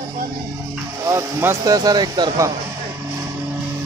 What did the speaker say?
और मस्त है सर, एक तरफा।